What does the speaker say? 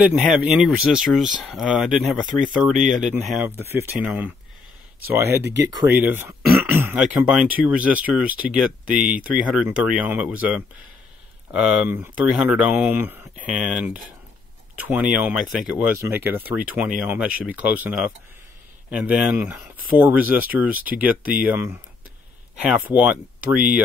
Didn't have any resistors. I didn't have a 330. I didn't have the 15 ohm. So I had to get creative. I combined two resistors to get the 330 ohm. It was a 300 ohm and 20 ohm, I think it was, to make it a 320 ohm. That should be close enough. And then four resistors to get the half watt 3.